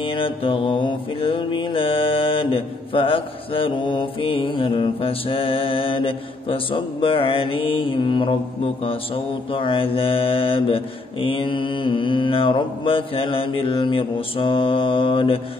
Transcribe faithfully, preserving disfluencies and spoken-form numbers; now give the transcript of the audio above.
طغوا في البلاد فأكثروا فيها الفساد فصب عليهم ربك سوط عذاب إن ربك لبالمرصاد.